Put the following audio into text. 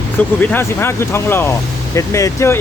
สุขุมวิท 55 คือทองหล่อ เห็นเมเจอร์